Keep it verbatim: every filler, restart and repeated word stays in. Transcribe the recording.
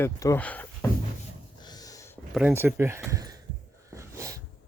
То, в принципі,